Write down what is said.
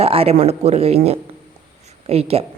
അരമണിക്കൂർ കഴിഞ്ഞ് കഴിക്കാം.